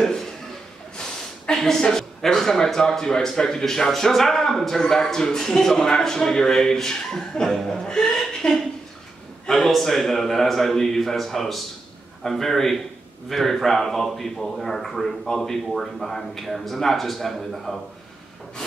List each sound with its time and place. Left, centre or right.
0.0 s a man's voice: centre
1.5 s a man's voice: centre